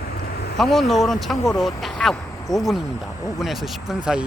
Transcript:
황혼노을은 참고로 딱 5분입니다. 5분에서 10분 사이.